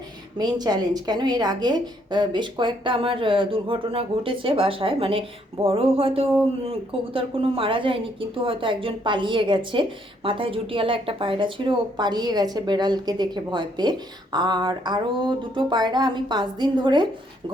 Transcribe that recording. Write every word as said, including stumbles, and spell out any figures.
Main challenge. কেন এর আগে বেশ কয়েকটা আমার দুর্ঘটনা ঘটেছে বাসায়, মানে বড় হয়তো কবুতর কোনো মারা যায়নি, কিন্তু হয়তো একজন পালিয়ে গেছে, মাথায় ঝুটিওয়ালা একটা পায়রা ছিল, ও পালিয়ে গেছে বেড়ালকে দেখে ভয় পেয়ে। আর আরও দুটো পায়রা আমি পাঁচ দিন ধরে।